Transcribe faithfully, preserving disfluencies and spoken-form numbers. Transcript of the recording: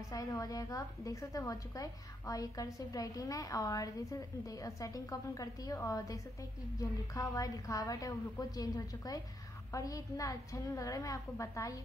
शायद हो जाएगा, आप देख सकते हो हो चुका है। और ये कर्सिव राइटिंग है और जैसे सेटिंग को ओपन करती है और देख सकते हैं कि जो लिखा हुआ है, लिखावट है वो बिल्कुल चेंज हो चुका है। और ये इतना अच्छा नहीं लग रहा है, मैं आपको बता ही।